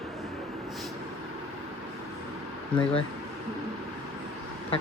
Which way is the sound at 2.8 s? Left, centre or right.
Centre.